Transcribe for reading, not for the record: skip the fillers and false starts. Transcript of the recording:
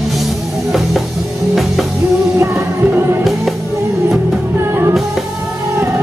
You got to listen to my words.